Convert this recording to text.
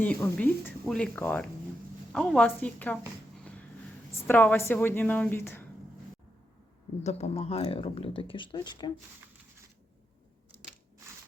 Мій обід у лікарні. А у вас яка страва сьогодні на обід? Допомагаю, роблю такі штучки.